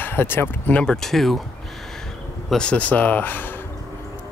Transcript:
Attempt number 2. This is